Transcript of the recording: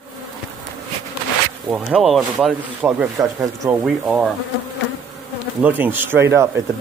Well, hello everybody. This is Claude Griffin, Gotcha Pest Control. We are looking straight up at the